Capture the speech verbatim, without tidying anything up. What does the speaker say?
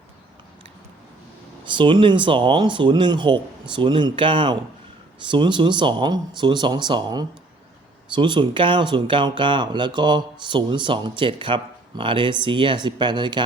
ศูนย์ หนึ่ง สอง ศูนย์ หนึ่ง หก ศูนย์ หนึ่ง เก้า ศูนย์ ศูนย์ สอง ศูนย์ สอง สอง ศูนย์ ศูนย์ เก้า ศูนย์ เก้า เก้า แล้วก็ ศูนย์ สอง เจ็ด ครับ มาเลเซีย สิบแปดนาฬิกา